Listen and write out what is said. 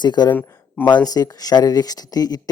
लसीकरण, मानसिक, शारीरिक स्थिती.